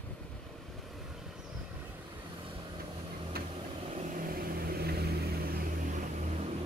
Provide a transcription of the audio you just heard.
(no speech)